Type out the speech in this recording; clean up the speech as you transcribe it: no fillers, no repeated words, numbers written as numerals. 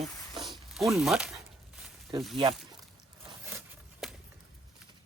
กุ้นหมด ถืกเหยียบ